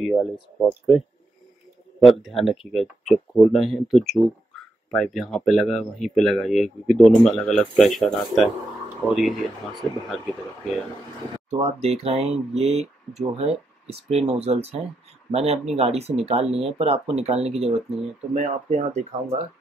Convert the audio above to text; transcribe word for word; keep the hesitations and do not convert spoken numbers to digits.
ये वाले स्पॉट पे। पर ध्यान रखिएगा जब खोल रहे हैं तो जो पाइप यहाँ पे लगा है वहीं पे लगाइए, क्योंकि दोनों में अलग अलग प्रेशर आता है। और ये यहाँ से बाहर की तरफ गया। तो आप देख रहे हैं ये जो है स्प्रे नोज़ल्स हैं, मैंने अपनी गाड़ी से निकाल ली है, पर आपको निकालने की ज़रूरत नहीं है। तो मैं आपको यहाँ दिखाऊंगा।